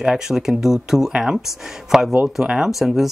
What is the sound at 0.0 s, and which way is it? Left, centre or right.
Speech, centre.